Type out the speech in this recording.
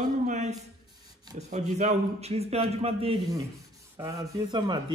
Mas o pessoal diz, ah, utilize pedaço de madeirinha. Tá? Às vezes a madeira.